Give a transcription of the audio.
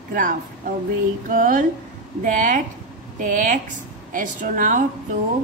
Craft, a vehicle that takes astronaut to.